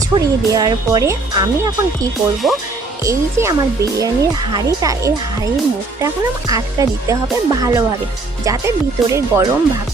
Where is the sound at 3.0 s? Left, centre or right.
Centre.